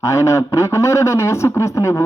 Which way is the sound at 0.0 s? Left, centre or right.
Left.